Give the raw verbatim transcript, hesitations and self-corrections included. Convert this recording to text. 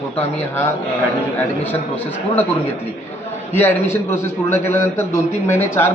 Photo आम्ही हा admission process पूर्ण करून घेतली. ही ॲडमिशन प्रोसेस पूर्ण केल्यानंतर दोन तीन महिने, चार.